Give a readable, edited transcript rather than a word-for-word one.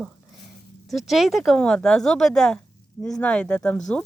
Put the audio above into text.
Тут чий така морда, а зуби де? Не знаю, де там зуби.